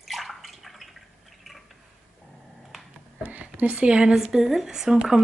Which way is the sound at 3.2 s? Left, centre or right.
Right.